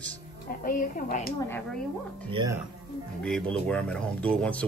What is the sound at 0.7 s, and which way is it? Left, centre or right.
Speech, left.